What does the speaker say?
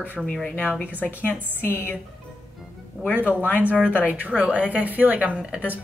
For me right now because I can't see where the lines are that I drew. Like, I feel like I'm at this